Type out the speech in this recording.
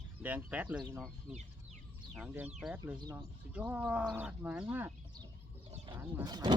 แดงแป๊ดเลยพี่น้องนี่ หางแดงแป๊ดเลยพี่น้องสุดยอดหมานมากหมานหมานหมาน